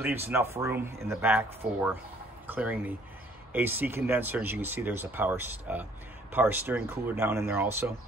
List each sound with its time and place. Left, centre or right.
0.0 s speech: centre